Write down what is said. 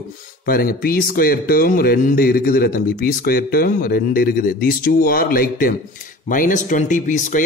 பாருங்க, B square term ரெண்டு இருக்குதுல தம்பி, B square term ரெண்டு இருக்குது. These two are like term. Minus 20 p square.